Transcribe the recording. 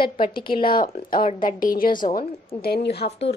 That particular or that danger zone, then you have to